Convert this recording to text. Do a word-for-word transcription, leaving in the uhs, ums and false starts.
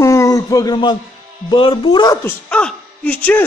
Каква грамадна. Барбаратус! А, изчезна!